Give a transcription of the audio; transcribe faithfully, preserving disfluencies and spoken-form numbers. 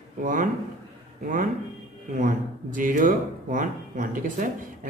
One one one zero one one, ঠিক আছে।